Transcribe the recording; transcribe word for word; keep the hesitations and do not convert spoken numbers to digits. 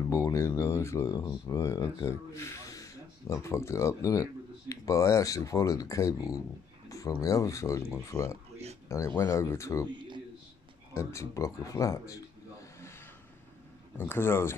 Morning, I was like, oh, right, okay. That fucked it up, didn't it? But I actually followed the cable from the other side of my flat, and it went over to an empty block of flats. And because I was